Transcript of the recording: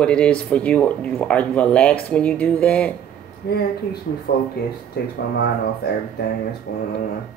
What it is for you, are you relaxed when you do that? Yeah, it keeps me focused, takes my mind off everything that's going on.